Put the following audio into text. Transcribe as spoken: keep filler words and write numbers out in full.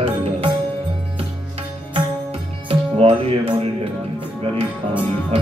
والی مرنڈگان گنی خان۔